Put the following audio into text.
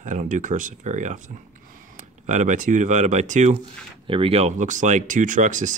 I don't do cursive very often. Divided by 2, divided by 2. There we go. Looks like 2 trucks is